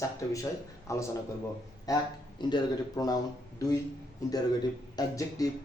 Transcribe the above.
চারটে বিষয় আলোচনা করব। 1, interrogative pronoun. 2, interrogative adjective.